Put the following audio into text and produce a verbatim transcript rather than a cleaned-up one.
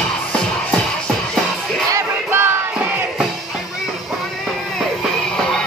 Everybody!